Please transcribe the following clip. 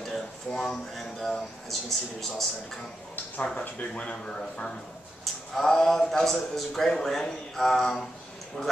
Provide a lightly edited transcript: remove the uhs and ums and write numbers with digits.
To form, and as you can see, the results started to come. Talk about your big win over Furman. It was a great win. We're glad.